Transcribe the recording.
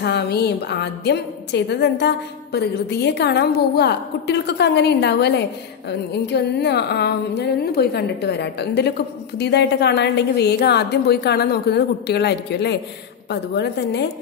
ആദ്യം ചെയ്തത് എന്താ? പ്രകൃതിയെ കാണാൻ പോവുക. കുട്ടികൾക്കൊക്കെ അങ്ങനെ ഉണ്ടാവും അല്ലേ? ഞാനൊന്ന് പോയി കണ്ടിട്ട് വരാട്ടോ, എന്തെങ്കിലുമൊക്കെ പുതിയതായിട്ട് കാണാനുണ്ടെങ്കിൽ വേഗം ആദ്യം പോയി കാണാൻ നോക്കുന്നത് കുട്ടികളായിരിക്കും അല്ലേ? അപ്പൊ അതുപോലെ തന്നെ.